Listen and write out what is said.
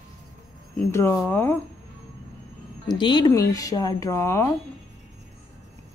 Draw? Did Misha draw?